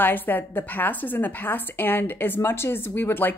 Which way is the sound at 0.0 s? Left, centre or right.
Left.